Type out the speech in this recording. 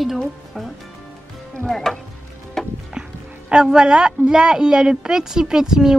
Rideau. Voilà. Alors voilà, là il y a le petit petit miroir.